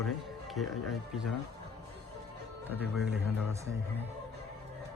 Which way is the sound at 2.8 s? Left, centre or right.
Centre.